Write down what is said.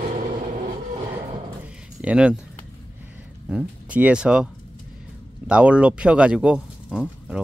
얘는 뒤에서 나홀로 펴가지고.